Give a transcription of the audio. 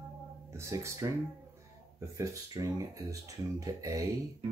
the sixth string. The fifth string is tuned to A.